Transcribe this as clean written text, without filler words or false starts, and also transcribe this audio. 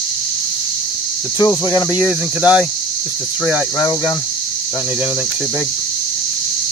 The tools we're going to be using today, just a 3/8 rattle gun. Don't need anything too big.